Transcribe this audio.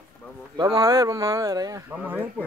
Vamos a ver allá. Vamos a ver, pues.